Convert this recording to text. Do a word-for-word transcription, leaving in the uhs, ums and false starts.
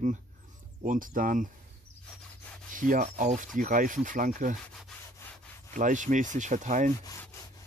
Und dann hier auf die Reifenflanke gleichmäßig verteilen.